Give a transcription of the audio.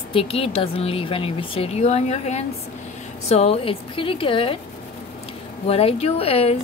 Sticky, doesn't leave any residue on your hands. So it's pretty good. What I do is